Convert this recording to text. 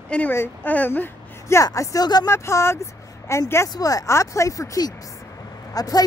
Anyway, yeah, I still got my pogs, and guess what? I play for keeps. I play